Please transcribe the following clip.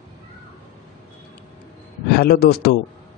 hello दोस्तों,